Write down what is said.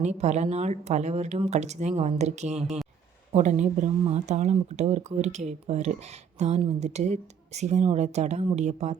பல நாள் பல வருடம் கழித்து தான் இங்கே வந்திருக்கேன். உடனே பிரம்மா தாழம்பூக்கிட்ட ஒரு கோரிக்கை வைப்பார். தான் வந்துட்டு சிவனோட ஜடாமுடியை பார்த்து.